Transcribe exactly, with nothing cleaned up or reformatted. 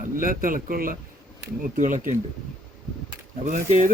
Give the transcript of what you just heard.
നല്ല തിളക്കമുള്ള മുത്തുകളൊക്കെ ഉണ്ട്. അപ്പോൾ നിങ്ങൾക്ക് ഏത്